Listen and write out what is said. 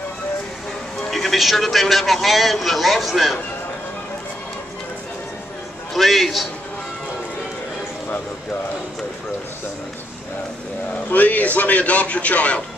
You can be sure that they would have a home that loves them. Please. Mother of God, pray for us sinners, now and at the hour of our death. Please let me adopt your child.